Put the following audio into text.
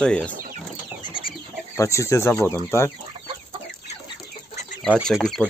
To jest. Patrzycie za wodą, tak? Patrzcie, jak już pod